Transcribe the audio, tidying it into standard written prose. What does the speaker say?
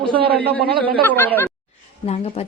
புருஷன்காரன் என்ன பண்ணாலும் சண்டை போடக்கூடாது. நாங்கள்.